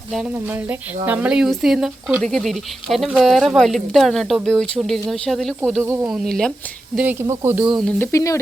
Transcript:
ഇതാണ് നമ്മൾ യൂസ് ചെയ്യുന്ന കൊതുക് തിരി. കാരണം വേറെ വലുതാണ് കേട്ടോ ഉപയോഗിച്ചുകൊണ്ടിരുന്നത്. പക്ഷെ അതിൽ കൊതുക് പോകുന്നില്ല. ഇത് വെക്കുമ്പോൾ കൊതുക് പോകുന്നുണ്ട്. പിന്നെ ഇവിടെ.